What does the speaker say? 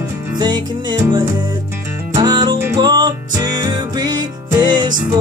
Thinking in my head, I don't want to be this.